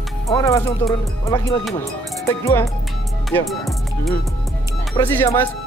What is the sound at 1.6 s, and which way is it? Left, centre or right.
Speech, centre.